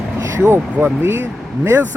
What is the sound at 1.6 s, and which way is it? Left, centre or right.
Speech, right.